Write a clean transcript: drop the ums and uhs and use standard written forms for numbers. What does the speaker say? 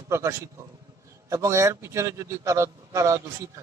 প্রকাশিত হোক এবং এর পিছনে যদি কারা কারা দোষী থাকে।